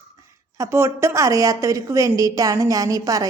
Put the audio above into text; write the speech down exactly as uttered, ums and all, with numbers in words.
അപ്പോൾ ഒട്ടും അറിയാത്തവർക്ക് വേണ്ടിയിട്ടാണ് ഞാൻ ഈ പറയുന്നത്.